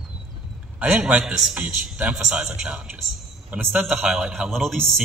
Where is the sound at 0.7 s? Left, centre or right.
Centre.